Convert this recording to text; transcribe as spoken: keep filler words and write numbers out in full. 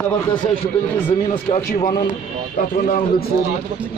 जबरदस्त है शुपियन किस ज़मीनस क्या वन तथ वन लुक सारी।